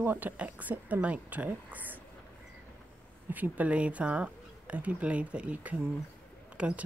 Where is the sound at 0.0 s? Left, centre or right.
Right.